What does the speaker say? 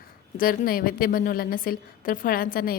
जर नैवेद्य बनवला नसेल तर फळांचा.